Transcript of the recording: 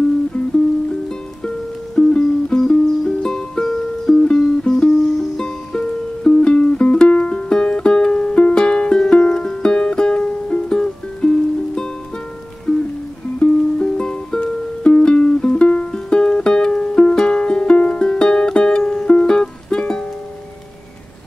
(no speech)